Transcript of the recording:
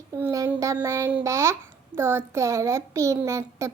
ഇന്നെന്റെ ദോശയുടെ പീനട്ട്.